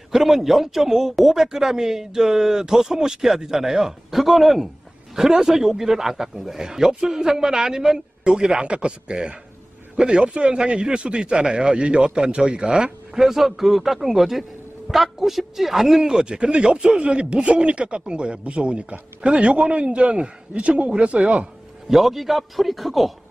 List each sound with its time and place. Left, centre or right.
0.1 s a man's voice: centre
13.2 s a man's voice: centre; by 21.5 s right
21.8 s a man's voice: centre